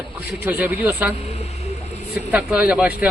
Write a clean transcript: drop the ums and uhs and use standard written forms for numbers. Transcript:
Kuşu çözebiliyorsan sık taklayla başlayan.